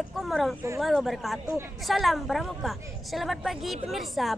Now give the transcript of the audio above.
Assalamualaikum warahmatullahi wabarakatuh. Salam Pramuka. Selamat pagi pemirsa.